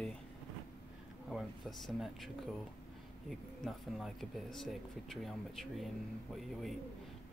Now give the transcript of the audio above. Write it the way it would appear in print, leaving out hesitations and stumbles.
I went for symmetrical. Nothing like a bit of sacred geometry in what you eat.